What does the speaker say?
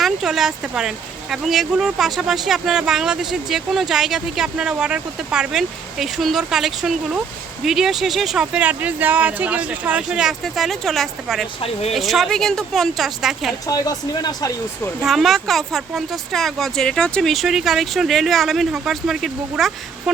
চলে আসতে পারেন এবং এগুলোর পাশাপাশি আপনারা বাংলাদেশের যে কোনো জায়গা থেকে আপনারা অর্ডার করতে পারবেন এই সুন্দর কালেকশনগুলো। ভিডিও শেষে শপের অ্যাড্রেস দেওয়া আছে, কেউ সরাসরি আসতে চাইলে চলে আসতে পারেন। এই সবই কিন্তু 50, দেখেন। 6 গজ নেবেন আর শাড়ি ইউজ করবেন। ধামাকা অফার 50 টাকা গজের। এটা হচ্ছে মিশরি কালেকশন, রেলওয়ে আলামিন hawkers market, Bogura. Phone.